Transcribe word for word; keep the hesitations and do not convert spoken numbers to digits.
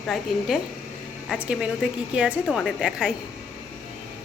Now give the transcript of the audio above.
প্রায় তিনটে। আজকে মেনুতে কি কি আছে তোমাদের দেখাই।